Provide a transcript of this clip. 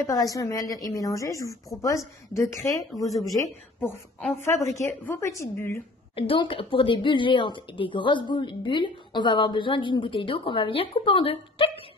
Préparation est mélangée, je vous propose de créer vos objets pour en fabriquer vos petites bulles. Donc pour des bulles géantes et des grosses bulles, on va avoir besoin d'une bouteille d'eau qu'on va venir couper en deux. Tac.